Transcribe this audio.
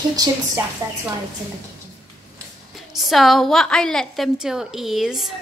Kitchen stuff, that's why it's in the kitchen. So what I let them do is